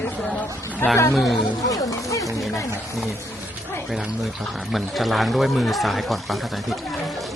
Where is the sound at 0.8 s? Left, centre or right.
Left.